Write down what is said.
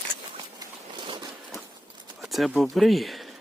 А це бобри.